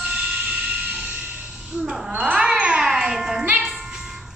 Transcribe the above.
Alright. So next.